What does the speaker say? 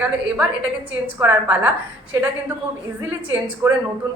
গেল। এবার এটাকে চেঞ্জ করার পালা, সেটা কিন্তু খুব ইজিলি চেঞ্জ করে নতুন।